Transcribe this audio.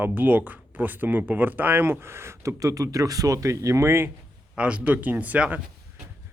Блок просто ми повертаємо, тобто тут 300, і ми аж до кінця.